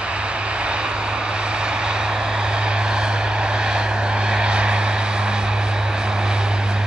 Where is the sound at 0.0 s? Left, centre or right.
Right.